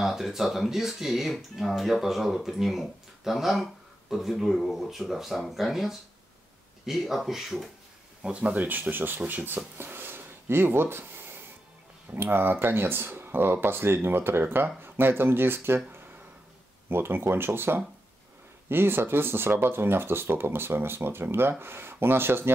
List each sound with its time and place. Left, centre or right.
0.0 s speech: centre
8.2 s speech: right
8.6 s speech: right
9.8 s a sound: right
12.1 s speech: right